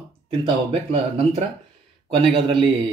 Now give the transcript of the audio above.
ತಿಂತಾ ಹೋಗ್ಬೇಕು. ನಂತರ ಕೊನೆಗೆ ಅದರಲ್ಲಿ.